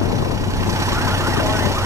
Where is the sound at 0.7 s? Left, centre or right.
Right.